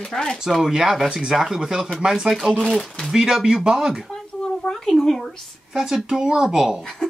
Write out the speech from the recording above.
Try. So yeah, that's exactly what they look like. Mine's like a little VW bug. Mine's a little rocking horse. That's adorable.